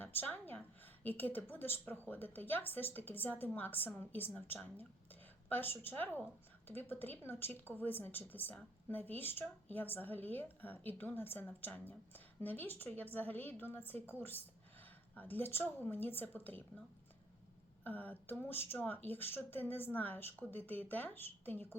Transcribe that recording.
Навчання, яке ти будеш проходити, як все ж таки взяти максимум із навчання? В першу чергу тобі потрібно чітко визначитися, навіщо я взагалі йду на це навчання, навіщо я взагалі йду на цей курс, для чого мені це потрібно. Тому що якщо ти не знаєш, куди ти йдеш, ти нікуди.